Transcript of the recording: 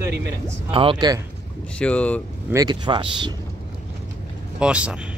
30 minutes. Okay, so make it fast. Awesome.